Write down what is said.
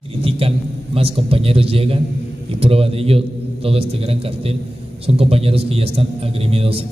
Critican, más compañeros llegan y prueba de ello todo este gran cartel son compañeros que ya están agremiados.